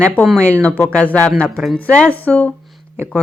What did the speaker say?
Непомильно показав на принцесу, і